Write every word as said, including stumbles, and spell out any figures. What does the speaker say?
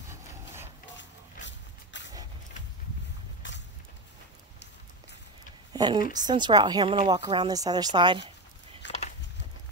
And since we're out here, I'm gonna walk around this other side.